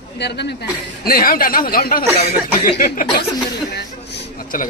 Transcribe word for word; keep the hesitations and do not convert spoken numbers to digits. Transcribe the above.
गर्दन में पहन। नहीं, हम डांस हम डांस बहुत सुंदर लग रहा है। अच्छा लगा।